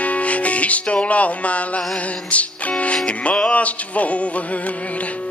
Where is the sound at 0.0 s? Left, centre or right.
Left.